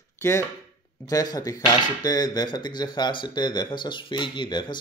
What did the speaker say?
Και δεν θα τη χάσετε, δεν θα την ξεχάσετε, δεν θα σας φύγει, δεν θα